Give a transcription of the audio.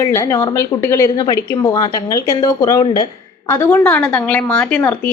Normal കുട്ടികളിരുന്ന് പഠിക്കുമ്പോൾ തങ്ങൾക്കെന്തോ കുറവുണ്ട്, അതുകൊണ്ടാണ് തങ്ങളെ മാറ്റി നിർത്തി.